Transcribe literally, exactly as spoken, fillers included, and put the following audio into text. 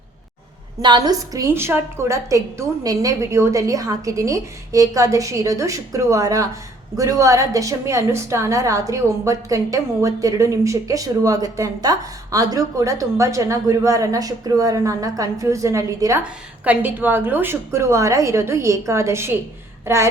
ನಾನು ಸ್ಕ್ರೀನ್ಶಾಟ್ ಕೂಡ ತೆಗೆದು ನಿನ್ನೆ ವಿಡಿಯೋದಲ್ಲಿ ಹಾಕಿದ್ದೀನಿ. ಏಕಾದಶಿ ಇರೋದು ಶುಕ್ರವಾರ, ಗುರುವಾರ ದಶಮಿ ಅನುಷ್ಠಾನ ರಾತ್ರಿ ಒಂಬತ್ತು ಗಂಟೆ ಮೂವತ್ತೆರಡು ನಿಮಿಷಕ್ಕೆ ಶುರುವಾಗುತ್ತೆ ಅಂತ. ಆದರೂ ಕೂಡ ತುಂಬ ಜನ ಗುರುವಾರನ ಶುಕ್ರವಾರನ ಅನ್ನೋ ಕನ್ಫ್ಯೂಸನಲ್ಲಿದ್ದೀರಾ. ಖಂಡಿತವಾಗ್ಲೂ ಶುಕ್ರವಾರ ಇರೋದು ಏಕಾದಶಿ. ರಾಯರ.